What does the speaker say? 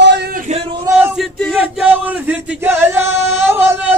Lxir ur as-ittyaǧǧa ur t-itgaya, wala